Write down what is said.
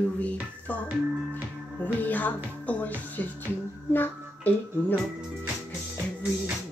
We fall. We have voices, do not ignore. 'Cause every